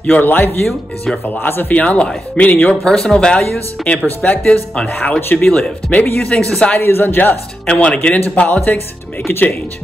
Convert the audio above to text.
Your life view is your philosophy on life, meaning your personal values and perspectives on how it should be lived. Maybe you think society is unjust and want to get into politics to make a change.